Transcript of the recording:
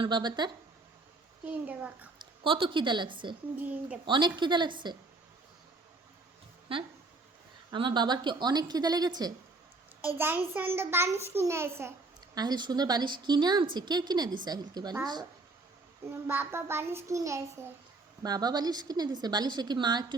বাবা তার কত খিদা লাগছে? অনেক খিদা লাগছে। হ্যাঁ, আমার বাবার কি অনেক খিদা লেগেছে? এই জানিস বালিশ কিনে এসে। আহিল সুন্দর বালিশ কিনে আনছে। কে কিনে দিছে আহিলকে বালিশ? বাবা বালিশ কিনে এসে। বাবা বালিশ কিনে দিছে। বালিশে কি মা একটু